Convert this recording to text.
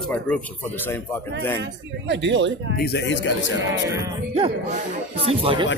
My groups are for the same fucking thing. Ideally. He's got his head on straight. Yeah. It seems like it.